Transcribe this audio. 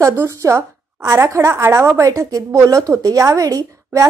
सदृश आराखडा आढावा बैठकीत बोलत होते. यावेळी.